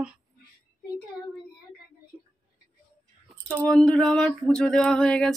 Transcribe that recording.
তো বন্ধুরা, আমার পুজো দেওয়া হয়ে গেছে।